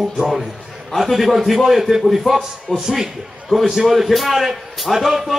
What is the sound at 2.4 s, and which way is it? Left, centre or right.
Speech, centre.